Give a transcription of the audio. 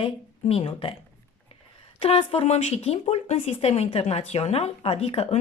Minute. Transformăm și timpul în sistemul internațional, adică în